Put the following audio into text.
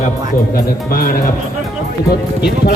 ครับร่วมกันมานะครับ พิภพจิตพ